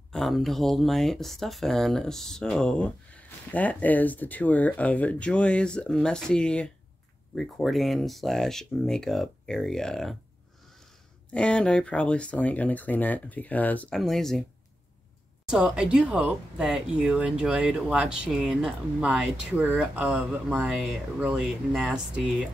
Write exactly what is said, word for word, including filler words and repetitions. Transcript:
um, to hold my stuff in. So that is the tour of Joy's messy recording slash makeup area. And I probably still ain't gonna clean it because I'm lazy. So I do hope that you enjoyed watching my tour of my really nasty